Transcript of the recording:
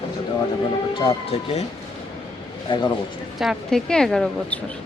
এটা দেওয়া যাবে হলো 4 থেকে 11 বছর। 4 থেকে 11 বছর।